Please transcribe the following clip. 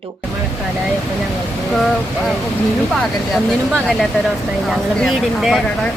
മഴക്കാലമായപ്പോൾ ഞങ്ങൾക്ക് ഒന്നിനും പാകമില്ലാത്തൊരവസ്ഥ. ഞങ്ങൾ വീടിന്റെ